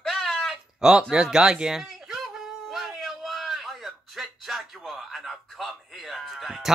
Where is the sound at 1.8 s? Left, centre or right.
Centre.